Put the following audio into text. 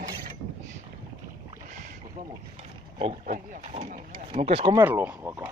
Pues vamos. ¿Non quieres comerlo, Joaco?